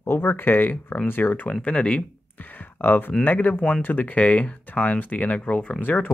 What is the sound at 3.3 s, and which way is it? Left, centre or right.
Speech, left.